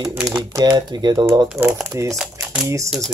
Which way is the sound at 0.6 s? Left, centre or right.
Right.